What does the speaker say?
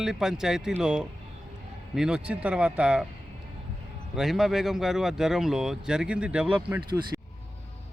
పంచాయతీలో నేను వచ్చిన తర్వాత రహీమా బేగం గారు ఆధ్వర్యంలో జరిగింది డెవలప్మెంట్ చూసి.